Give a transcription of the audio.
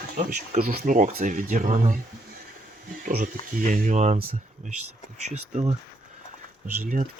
Кажу, шнурок цей відірваний. Теж такі є нюанси. Бачите, почистили. Жилетки.